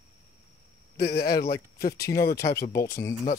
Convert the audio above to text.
They added like 15 other types of bolts and nuts.